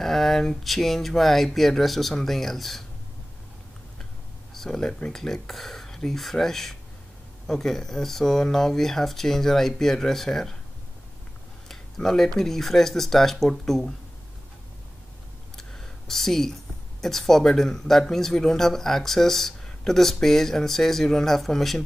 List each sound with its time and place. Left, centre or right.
0.0 s speech: centre
4.6 s speech: centre
11.7 s speech: centre
15.5 s a sound: centre
17.0 s speech: centre